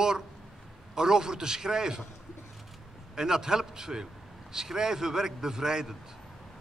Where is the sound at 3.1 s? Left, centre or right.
Centre.